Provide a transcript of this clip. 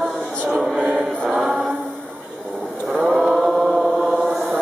שלומך.